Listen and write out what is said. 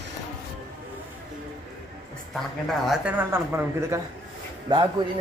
തണുക്കേണ്ട, ആദ്യത്തെ നല്ല തണുപ്പാണ്. നമുക്കിതൊക്കെ ബാക്ക്.